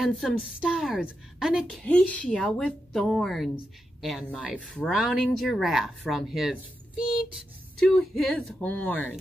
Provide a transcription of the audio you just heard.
And some stars, an acacia with thorns, and my frowning giraffe from his feet to his horns.